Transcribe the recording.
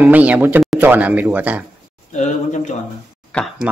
Mẹ 400 tròn à, mày đùa tao? Ừ, 400 tròn mà. Cả mà.